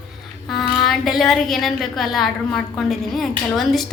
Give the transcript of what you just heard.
ಡೆಲಿವರಿಗೆ ಏನೇನು ಬೇಕೋ ಎಲ್ಲ ಆರ್ಡ್ರ್ ಮಾಡ್ಕೊಂಡಿದ್ದೀನಿ ಕೆಲವೊಂದಿಷ್ಟು.